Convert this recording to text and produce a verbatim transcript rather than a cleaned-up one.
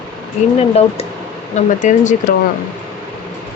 In and out நம்ம தெரிஞ்சுக்கிறோம்.